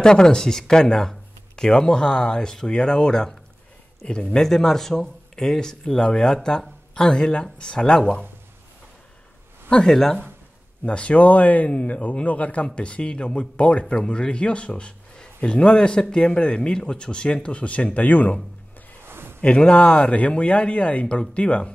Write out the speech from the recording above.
Beata franciscana que vamos a estudiar ahora en el mes de marzo es la beata Ángela Salawa. Ángela nació en un hogar campesino muy pobre, pero muy religiosos, el 9 de septiembre de 1881, en una región muy árida e improductiva.